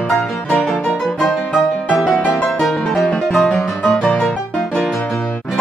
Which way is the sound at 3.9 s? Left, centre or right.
Centre.